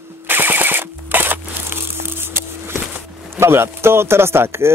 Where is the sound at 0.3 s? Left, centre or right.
Right.